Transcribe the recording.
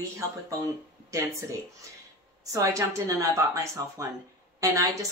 Help with bone density. So I jumped in and I bought myself one. And I just